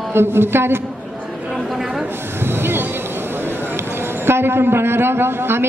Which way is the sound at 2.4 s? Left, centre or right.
Right.